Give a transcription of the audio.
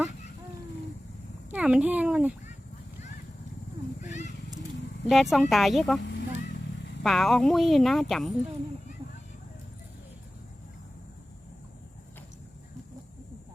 หญ้ามันแห้งแล้วเนี่ย แดดส่องต๋าเยอะก่อ ป๋าออกมุ้ยหน้าจ๋ำ